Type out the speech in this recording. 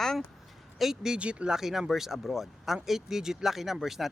Ang 8-digit lucky numbers abroad. Ang 8-digit lucky numbers natin.